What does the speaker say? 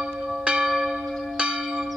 (no speech)